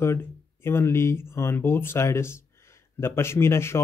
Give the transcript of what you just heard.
Evenly on both sides. The Pashmina shawl.